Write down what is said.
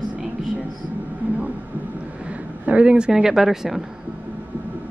Anxious. I know. Everything's gonna get better soon.